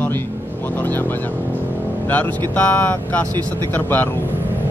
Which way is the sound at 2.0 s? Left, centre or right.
Centre.